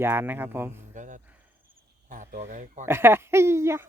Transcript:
ยานนะครับผม ก็จะ หาตัวก็ให้ควัก